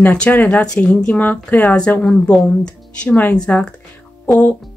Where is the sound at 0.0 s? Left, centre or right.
Centre.